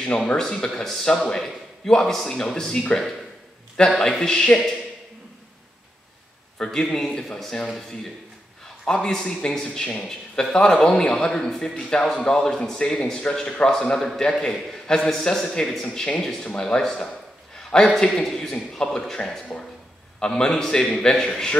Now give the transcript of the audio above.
Mercy because Subway, you obviously know the secret. That life is shit. Forgive me if I sound defeated. Obviously, things have changed. The thought of only $150,000 in savings stretched across another decade has necessitated some changes to my lifestyle. I have taken to using public transport, a money-saving venture, sure.